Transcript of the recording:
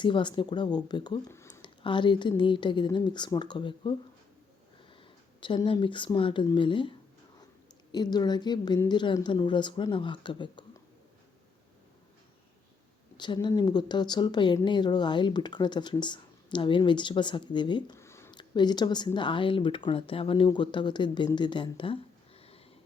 ವಾಸನೆ ಕೂಡ ಹೋಗಬೇಕು. ಆ ರೀತಿ ನೀಟಾಗಿ ಇದನ್ನು ಮಿಕ್ಸ್ ಮಾಡ್ಕೋಬೇಕು. ಚೆನ್ನಾಗಿ ಮಿಕ್ಸ್ ಮಾಡಿದ್ಮೇಲೆ ಇದರೊಳಗೆ ಬೆಂದಿರೋ ಅಂಥ ನೂಡಲ್ಸ್ ಕೂಡ ನಾವು ಹಾಕ್ಕೋಬೇಕು. ಚೆನ್ನಾಗಿ ನಿಮ್ಗೆ ಗೊತ್ತಾಗುತ್ತೆ, ಸ್ವಲ್ಪ ಎಣ್ಣೆ ಇದ್ರೊಳಗೆ ಆಯಿಲ್ ಬಿಟ್ಕೊಳುತ್ತೆ ಫ್ರೆಂಡ್ಸ್. ನಾವೇನು ವೆಜಿಟೇಬಲ್ಸ್ ಹಾಕಿದ್ದೀವಿ, ವೆಜಿಟೇಬಲ್ಸಿಂದ ಆಯಿಲ್ ಬಿಟ್ಕೊಳುತ್ತೆ. ಆವಾಗ ನಿಮ್ಗೆ ಗೊತ್ತಾಗುತ್ತೆ ಇದು ಬೆಂದಿದೆ ಅಂತ.